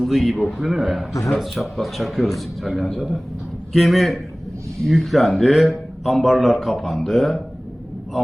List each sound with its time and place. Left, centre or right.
0.0 s a man's voice: centre